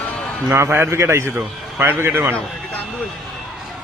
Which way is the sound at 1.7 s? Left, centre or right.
Right.